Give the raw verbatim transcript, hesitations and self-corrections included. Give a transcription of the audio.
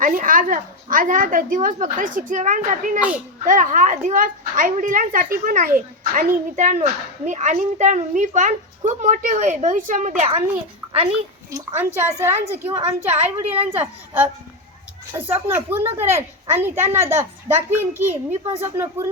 आणि आज आज हा दिवस फक्त शिक्षकांसाठी नाही, तर हा दिवस आईवडिलांसाठी पण आहे. आणि मित्रांनो मी आणि मित्रांनो मी पण खूप मोठे होईल भविष्यामध्ये. आम्ही आणि आमच्या सरांचं किंवा आमच्या आईवडिलांचं अ, स्वप्न पूर्ण करेन आणि त्यांना दा दाखवीन की मी पण स्वप्न पूर्ण.